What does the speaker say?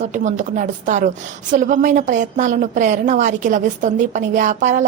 ముందుకు నడుస్తారు. సులభమైన ప్రయత్నాలను ప్రేరణ వారికి లభిస్తుంది. పని వ్యాపారాల.